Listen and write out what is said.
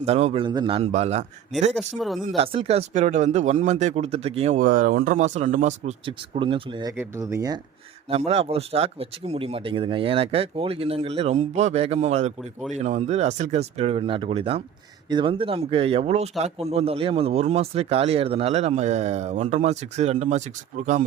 தருமபுரியிலேருந்து நான் பாலா. நிறைய கஸ்டமர் வந்து இந்த அசல் கிராஸ் பேரோட வந்து 1 மந்தே கொடுத்துட்ருக்கீங்க, 1.5 மாதம் 2 மாதம் சிக்ஸ் கொடுங்கன்னு சொல்லி நிறைய கேட்டுருந்தீங்க. நம்மளால் அவ்வளோ ஸ்டாக் வச்சுக்க முடிய மாட்டேங்குதுங்க. ஏன்னாக்கா கோழி இனங்கள்லேயே ரொம்ப வேகமாக வளரக்கூடிய கோழி இனம் வந்து அசல் கிராஸ் பேரோட நாட்டுக்கோழி தான். இது வந்து நமக்கு எவ்வளோ ஸ்டாக் கொண்டு வந்தாலே நம்ம அந்த ஒரு மாதத்துலேயே காலி ஆகிறதுனால நம்ம 1.5 மாதம் சிக்ஸு 2 மாதம் சிக்ஸ் கொடுக்காம.